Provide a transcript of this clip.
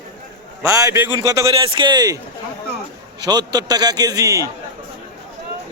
ভাই, বেগুন কত করে আজকে? 70 টাকা কেজি।